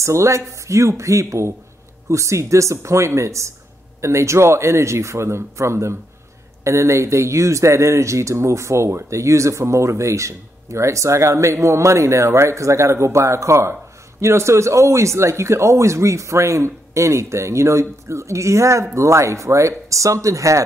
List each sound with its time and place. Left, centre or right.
0.0 s speech: right